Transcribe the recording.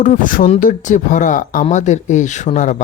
রূপ সৌন্দর্যে ভরা আমাদের এই সোনার।